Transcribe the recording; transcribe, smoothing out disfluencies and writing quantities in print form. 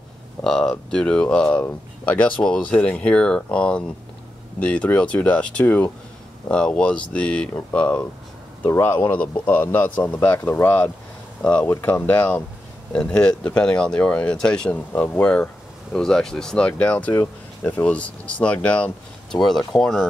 Due to, I guess what was hitting here on the 302-2 was the rod, one of the nuts on the back of the rod would come down and hit, depending on the orientation of where it was actually snugged down to. If it was snugged down to where the corner